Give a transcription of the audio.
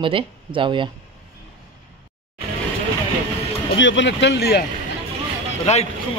जाऊया. अभी अपन ने टर्न लिया राइट.